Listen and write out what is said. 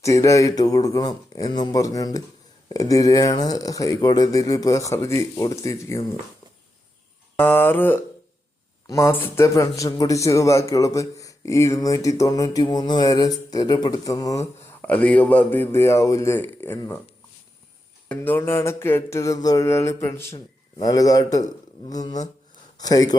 സ്ഥിരമായിട്ട് കൊടുക്കണം എന്നും പറഞ്ഞുകൊണ്ട് എതിരെയാണ് ഹൈക്കോടതിയിൽ ഇപ്പോൾ ഹർജി കൊടുത്തിരിക്കുന്നത്. 6 മാസത്തെ പെൻഷൻ കുടിശ്ശിക ബാക്കിയുള്ളപ്പോൾ 293 പേരെ സ്ഥിരപ്പെടുത്തുന്നത് അധിക ബാധ്യതയാവില്ലേ എന്ന്. എന്തുകൊണ്ടാണ് കെട്ടിട തൊഴിലാളി പെൻഷൻ നൽകാത്തതെന്ന് ഹൈക്കോടതി.